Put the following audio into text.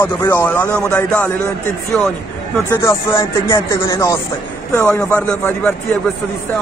Però la loro modalità, le loro intenzioni non c'entrano assolutamente niente con le nostre. Loro vogliono far ripartire questo sistema.